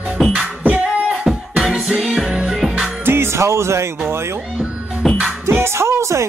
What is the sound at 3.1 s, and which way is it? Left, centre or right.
Music, right.